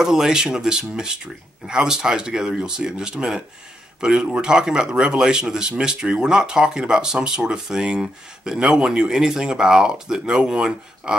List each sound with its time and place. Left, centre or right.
0.0 s speech: centre